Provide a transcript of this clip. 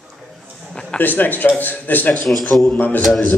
This next one's called Mademoiselle is a